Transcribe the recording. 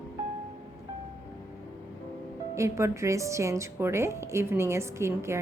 এরপর dress change করে ইভিনিংয়ে skin care.